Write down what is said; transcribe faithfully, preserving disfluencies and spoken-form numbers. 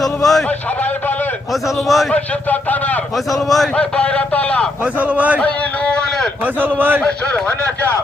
ফয়সাল ভাই। সবাই বলে ফয়সাল ভাই। ওই শিবচর থানার ফয়সাল ভাই। ওই বয়রাতলা ফয়সাল ভাই। ওই ইলুয়ানের ফয়সাল ভাই। ওই সরহানাকা।